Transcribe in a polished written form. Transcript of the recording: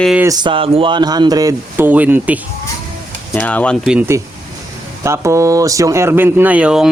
Is 120. Yan, 120. Tapos yung air vent na yung